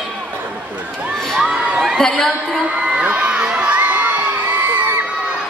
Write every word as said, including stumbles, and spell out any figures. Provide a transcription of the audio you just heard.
Dall'altro.